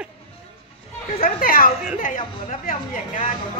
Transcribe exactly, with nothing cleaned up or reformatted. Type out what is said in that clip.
佢想踢後邊踢入門啊，邊有咁型啊，哥哥？